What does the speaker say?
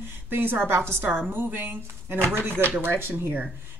Things are about to start moving in a really good direction here.